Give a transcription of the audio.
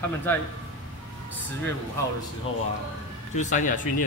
他们在10月5号的时候啊，就是三亚训练。